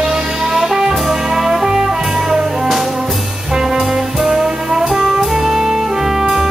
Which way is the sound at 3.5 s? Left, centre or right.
Centre.